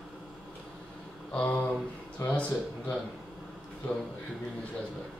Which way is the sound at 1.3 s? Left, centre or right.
Centre.